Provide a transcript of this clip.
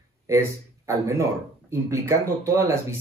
Es al menor, implicando todas las